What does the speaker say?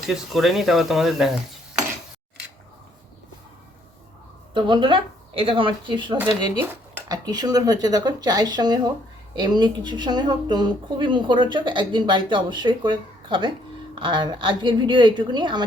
Chips করে নিই, তারপর তোমাদের দেখাচ্ছি। তো বন্ধুরা, এই দেখো আমার চিপস ভাজা রেডি। আর কী সুন্দর হয়েছে দেখো, চায়ের সঙ্গে হোক এমনি কিছুর সঙ্গে হোক, তো খুবই মুখরোচক। একদিন বাড়িতে অবশ্যই করে খাবে। আর আজকের ভিডিও এইটুকুনি। আমার।